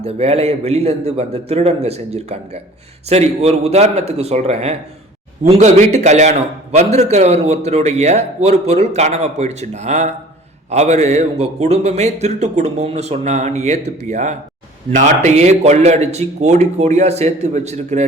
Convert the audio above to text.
அந்த வேலையை வெளியிலேருந்து வந்த திருடனுங்க செஞ்சுருக்காங்க. சரி, ஒரு உதாரணத்துக்கு சொல்கிறேன். உங்கள் வீட்டு கல்யாணம் வந்திருக்கிறவர் ஒருத்தருடைய ஒரு பொருள் காணாமல் போயிடுச்சுன்னா அவர் உங்கள் குடும்பமே திருட்டு குடும்பம்னு சொன்னால் நீ ஏற்றுப்பியா? நாட்டையே கொள்ளடிச்சு கோடி கோடியாக சேர்த்து வச்சிருக்கிற.